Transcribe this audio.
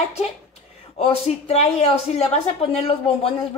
O si trae, o si le vas a poner los bombones.